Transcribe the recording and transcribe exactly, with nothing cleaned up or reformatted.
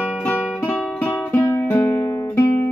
(no speech)